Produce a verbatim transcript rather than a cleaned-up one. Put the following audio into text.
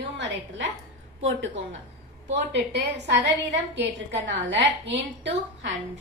நியூமரேட்டர்ல போட்டுக்கோங்க. போட்டுட்டு சதவீதம் கேட்டிருக்கனால இன்டூ ஹண்ட்ரட்.